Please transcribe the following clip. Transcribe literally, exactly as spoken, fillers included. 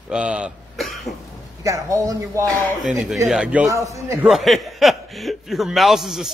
Uh, You got a hole in your wall. Anything. Yeah, go. Mouse in there. Right. If your mouse is a